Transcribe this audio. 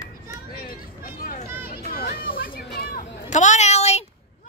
Come on, Allie.